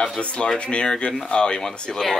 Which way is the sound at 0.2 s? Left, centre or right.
Left.